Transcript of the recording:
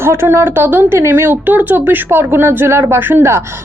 ঘটনার তদন্তে নেমে উত্তর 24 পরগনা জেলার বাসিন্দা।